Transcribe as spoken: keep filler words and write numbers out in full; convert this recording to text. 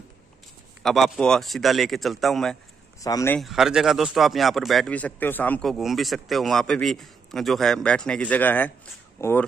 अब आपको सीधा लेके चलता हूँ मैं सामने। हर जगह दोस्तों आप यहाँ पर बैठ भी सकते हो, शाम को घूम भी सकते हो, वहाँ पे भी जो है बैठने की जगह है। और।